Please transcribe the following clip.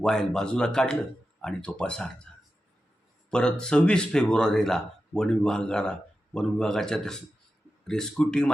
Vial बाजूला काढलं आणि तो पसार झाला. परत 26 फेब्रुवारीला वन विभागाच्या त्या रेस्क्यू टीम.